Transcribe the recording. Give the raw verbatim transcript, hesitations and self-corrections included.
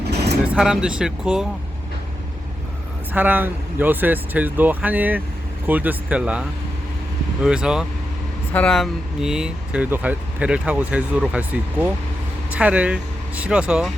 사람도 싫고 사람 여수에서 제주도 한일 골드스텔라, 여기서 사람이 제주도 갈, 배를 타고 제주도로 갈 수 있고 차를 실어서.